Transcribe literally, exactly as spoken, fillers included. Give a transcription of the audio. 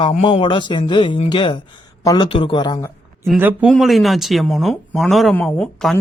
அம்மாவோட சேர்ந்து இங்கே பள்ளத்தூருக்கு வராங்க. இந்த பூமலை நாச்சி அம்மனும் மனோரமாவும்.